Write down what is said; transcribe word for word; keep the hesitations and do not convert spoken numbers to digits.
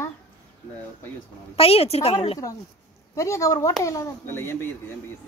இந்த பை வச்சுக்கணும். பை வச்சிருக்காங்க உள்ள. பெரிய கவர் ஓட்டை இல்லாத. இல்லை, என் பை இருக்கு, என் பை இருக்கு.